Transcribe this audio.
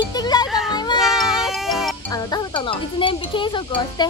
行ってきたいと思います。ダフとの実燃費計測をして。